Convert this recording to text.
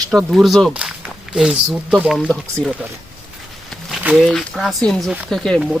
দুর্যোগ, এই যুদ্ধ বন্ধ হোক চিরতরে। এই প্রাচীন যুগ থেকে।